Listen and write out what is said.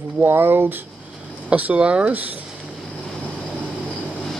Wild Ocellaris.